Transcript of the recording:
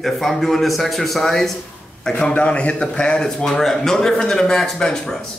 If I'm doing this exercise, I come down and hit the pad, it's one rep. No different than a max bench press.